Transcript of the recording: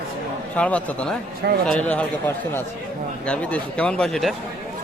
ষাঁড় বাচ্চা তো না? শাহিওয়ালের হালকা পার্সেন্ট আছে। গাভী দেশি। কেমন বয়স এটার?